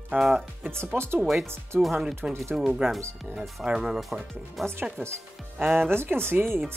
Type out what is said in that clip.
It's supposed to weigh 222 grams, if I remember correctly. Let's check this. And as you can see, it's